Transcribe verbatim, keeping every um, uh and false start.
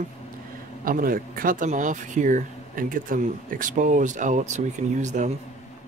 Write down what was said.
I'm gonna cut them off here and get them exposed out so we can use them.